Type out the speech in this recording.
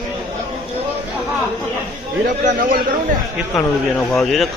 હીરપરા નવલ કરું ને. 91 રૂપિયાનો ભાવ છે.